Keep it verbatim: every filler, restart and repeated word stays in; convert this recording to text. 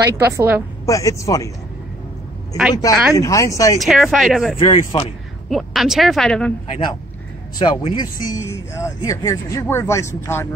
Like buffalo. But it's funny though. If you look back I- I'm in hindsight, it's, it's terrified of it. Very funny. I'm terrified of him. I know. So when you see, uh, here, here's here's more advice from Todd.